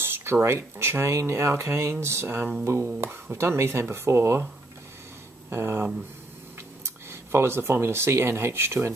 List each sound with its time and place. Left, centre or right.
0.0 s speech: right
5.5 s speech: right